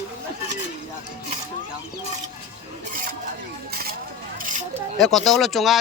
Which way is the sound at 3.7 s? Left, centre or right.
Right.